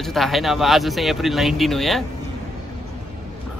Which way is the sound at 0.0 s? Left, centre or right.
Centre.